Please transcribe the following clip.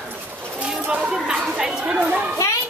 यो माथि छैन होला।